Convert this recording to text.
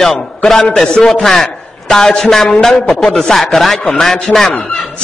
មគ្រាន់តែសួរថា តើឆ្នាំហ្នឹងពុទ្ធសករាជប្រមាណឆ្នាំ?